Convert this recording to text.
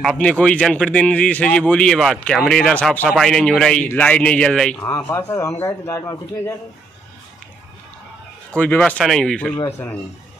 आपने कोई जनप्रतिनिधि से जी बोली है बात कि हमारे इधर साफ सफाई नहीं हो रही, लाइट नहीं जल रही? हाँ, पास हम गए थे, लाइट में कुछ नहीं जल रही, कोई व्यवस्था नहीं हुई फिर? कोई व्यवस्था नहीं।